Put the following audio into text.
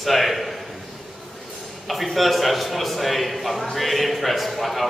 So, I think firstly, I just want to say I'm really impressed by how